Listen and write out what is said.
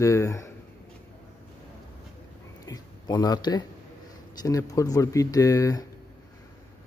De exponate, ce ne pot vorbi de.